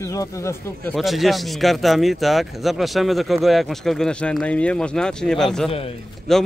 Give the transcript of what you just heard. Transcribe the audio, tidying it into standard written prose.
Zł za sztukę. Po 30 z kartami, tak. Zapraszamy do kogo, jak masz kogo na imię, można czy nie bardzo? Andrzej. Do